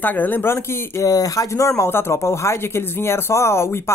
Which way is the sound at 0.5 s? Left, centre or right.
Left.